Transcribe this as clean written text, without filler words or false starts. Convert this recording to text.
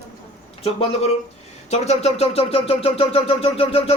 চোখ বন্ধ করুন। চল চল চল চল চল চল চল চল চল চল চল চল চল চল।